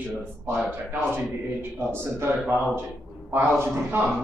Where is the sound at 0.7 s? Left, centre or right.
Right.